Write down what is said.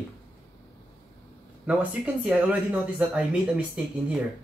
Now as you can see, I already noticed that I made a mistake in here.